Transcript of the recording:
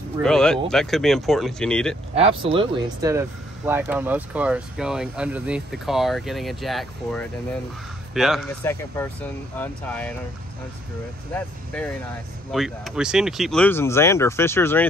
Really cool. That could be important if you need it. Absolutely. Instead of, like on most cars, going underneath the car, getting a jack for it, and then having a second person untie it or unscrew it. So that's very nice. Love that. We seem to keep losing Xander. Fishers or